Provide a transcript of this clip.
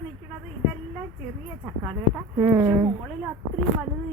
നിൽക്കണത് ഇതെല്ലാം ചെറിയ ചക്കാണ് കേട്ടാ. പക്ഷെ മുകളിൽ അത്രയും വലുത്.